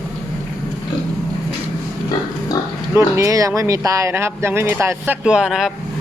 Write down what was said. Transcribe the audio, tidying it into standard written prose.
รุ่นนี้ยังไม่มีตายนะครับ ยังไม่มีตายสักตัวนะครับ